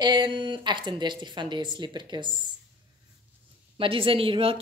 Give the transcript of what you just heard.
En 38 van deze slippertjes. Maar die zijn hier wel.